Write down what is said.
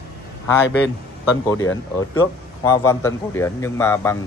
Hai bên tân cổ điển, ở trước hoa văn tân cổ điển nhưng mà bằng.